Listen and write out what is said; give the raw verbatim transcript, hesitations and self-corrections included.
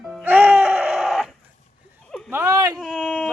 ભાઈ.